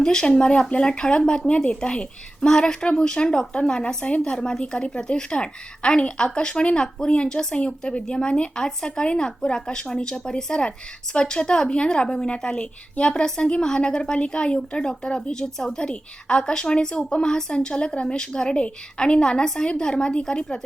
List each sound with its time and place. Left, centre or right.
0.0 s a woman's voice: centre
1.5 s a woman's voice: left